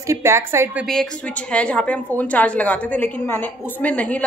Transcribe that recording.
इसकी back side पे भी एक स्विच है जहाँ पे हम फ़ोन चार्ज लगाते थे, लेकिन मैंने उसमें नहीं।